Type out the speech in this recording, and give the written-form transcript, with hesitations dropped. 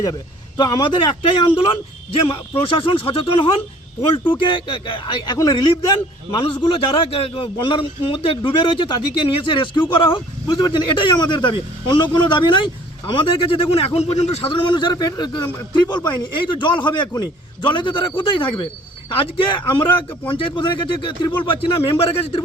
যাবে। তো আমাদের একটাই আন্দোলন যে প্রশাসন সচেতন হন, পোল টুকে এখন রিলিফ দেন, মানুষগুলো যারা বন্যার মধ্যে ডুবে রয়েছে তাদেরকে নিয়ে এসে রেস্কিউ করা হোক, বুঝতে পারছেন? এটাই আমাদের দাবি, অন্য কোনো দাবি নাই। আমাদের কাছে দেখুন এখন পর্যন্ত সাধারণ মানুষ যারা ত্রিপল পায়নি, এই তো জল হবে এখনই, জলেতে তারা কোথায় থাকবে? আজকে আমরা পঞ্চায়েত প্রধানের কাছে ত্রিপল পাচ্ছি না, মেম্বারের কাছে।